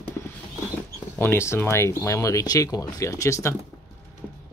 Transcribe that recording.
Unii sunt mai măricei, cum ar fi acesta.